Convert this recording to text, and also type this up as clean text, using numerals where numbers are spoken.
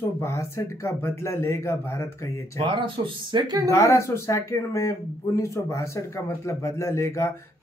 1262 का बदला लेगा भारत का ये चैट। 1200 सेकंड। 1200 सेकंड में 1962 का मतलब बदला लेगा।